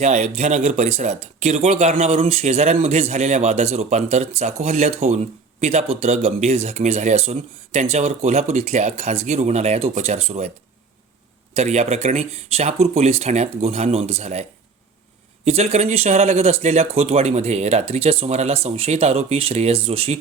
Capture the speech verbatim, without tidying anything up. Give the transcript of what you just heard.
अयोध्यानगर परिसरात किरकोळ कारणावरून शेजाऱ्यांमध्ये झालेल्या वादाचं रूपांतर चाकू हल्ल्यात होऊन पिता पुत्र गंभीर जखमी झाले असून त्यांच्यावर कोल्हापूर इथल्या खासगी रुग्णालयात उपचार सुरू आहेत. तर या प्रकरणी शहापूर पोलीस ठाण्यात गुन्हा नोंद झाला आहे. इचलकरंजी शहरालगत असलेल्या खोतवाडीमध्ये रात्रीच्या सुमाराला संशयित आरोपी श्रेयस जोशी.